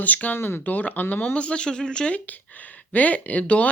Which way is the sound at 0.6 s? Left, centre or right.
Left.